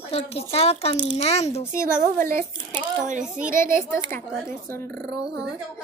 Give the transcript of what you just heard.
Porque estaba caminando. Sí, vamos a ver estos tacones. Miren, estos tacones son rojos.